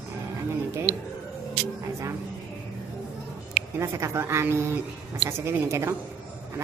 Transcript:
An ye nin kɛ, par exemple, n'i b'a fɛ k'a fɔ amin, ça suffit, bɛ nin kɛ dɔrɔn.